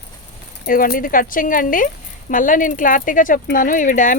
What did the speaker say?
ఇదిగోండి, ఇది కట్చింగ్ అండి. మళ్ళీ నేను క్లారిటీగా చెప్తున్నాను, ఇవి డ్యామేజ్.